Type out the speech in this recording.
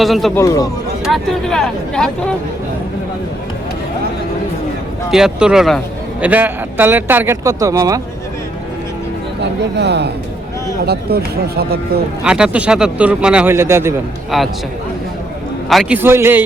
পর্যন্ত বললো? 73 না। এটা তাহলে টার্গেট কত মামা? টার্গেট না 78 77। 78 77 মানে হইলে দিয়ে দিবেন। আচ্ছা, আর কিছু হইলে।